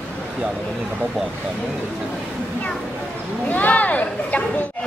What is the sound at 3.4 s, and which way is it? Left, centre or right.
Speech, left.